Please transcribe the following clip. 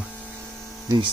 These